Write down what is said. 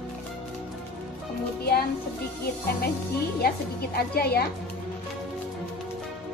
Kemudian sedikit MSG ya, sedikit aja ya.